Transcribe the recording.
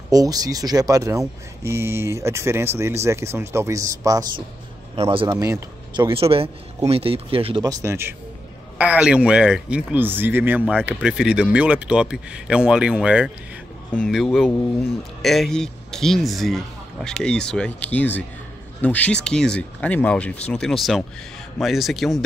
Ou se isso já é padrão e a diferença deles é a questão de talvez espaço, armazenamento. Se alguém souber, comenta aí porque ajuda bastante. Alienware, inclusive é minha marca preferida. Meu laptop é um Alienware, o meu é o R15, acho que é isso, R15, não, X15, animal, gente, você não tem noção. Mas esse aqui é um